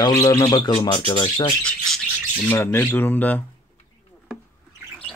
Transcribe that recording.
Yavrularına bakalım arkadaşlar. Bunlar ne durumda?